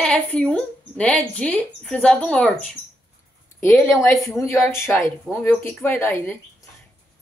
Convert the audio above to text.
F1, né, de Frisado do Norte. Ele é um F1 de Yorkshire. Vamos ver o que que vai dar aí, né?